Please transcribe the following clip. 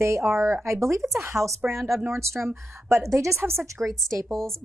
They are, I believe it's a house brand of Nordstrom, but they just have such great staples.